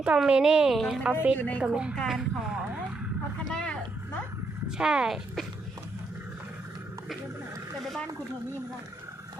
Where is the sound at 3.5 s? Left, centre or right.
Centre.